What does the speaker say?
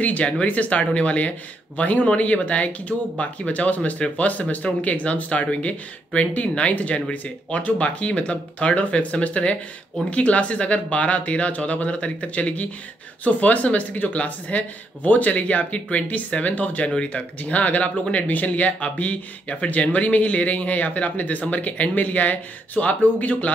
जनवरी से स्टार्ट होने वाले हैं। वहीं उन्होंने ये बताया कि जो बाकी बचा हुआ सेमेस्टर है, फर्स्ट सेमेस्टर, उनके एग्जाम स्टार्ट होंगे 29 जनवरी से, और जो बाकी मतलब थर्ड और फिफ्थ सेमेस्टर है उनकी क्लासेस अगर 12, 13, 14, 15 तारीख तक चलेगी। So first semester की जो क्लासेस हैं वो चलेगी आपकी 27 जनवरी तक। जी हाँ, अगर आप लोगों ने एडमिशन लिया है अभी या फिर जनवरी में ही ले रही हैं या फिर आपने दिसंबर के एंड में लिया है, सो आप लोगों की जो क्लास